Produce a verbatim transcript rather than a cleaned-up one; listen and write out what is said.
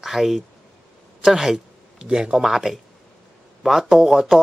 係真係贏過馬鼻，或者多過多。